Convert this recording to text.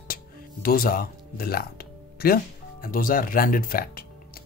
Those are the lard. Clear? And those are rendered fat.